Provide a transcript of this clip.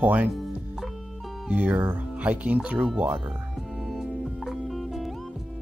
Point, you're hiking through water.